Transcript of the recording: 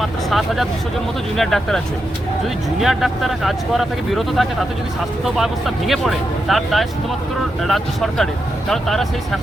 মাত্র 7200 জন মতো junior doctor আছে। যদি জুনিয়র ডাক্তাররা কাজ করা থেকে বিরত থাকে, তাতে যদি স্বাস্থ্য ব্যবস্থা ভেঙে পড়ে, তার দায় শুধুমাত্র রাজ্য সরকারের, কারণ তারা সেই